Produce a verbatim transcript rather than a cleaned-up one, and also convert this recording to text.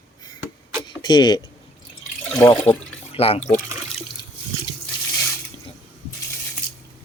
เท บ่อกบล้างกบ